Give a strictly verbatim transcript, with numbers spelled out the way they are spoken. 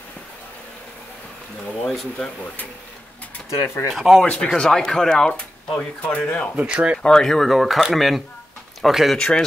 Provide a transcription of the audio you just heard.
Now, why isn't that working? Did I forget? Oh, it's because I cut out. Oh, you cut it out. The train. All right, here we go. We're cutting them in. Okay, the trans.